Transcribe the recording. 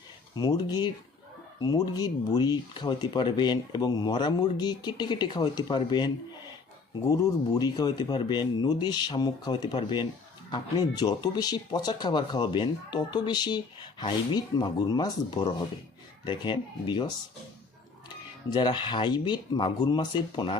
মুরগির বুড়ি খাওয়াইতে পারবেন এবং মরা মুরগি কেটে কেটে খাওয়াইতে পারবেন, গরুর বুড়ি খাওয়াইতে পারবেন, নদীর শামুক খাওয়াইতে পারবেন। আপনি যত বেশি পচা খাবার খাওয়াবেন তত বেশি হাইব্রিড মাগুর মাছ বড় হবে। দেখেন বিয়স, যারা হাইব্রিড মাগুর মাছের পোনা।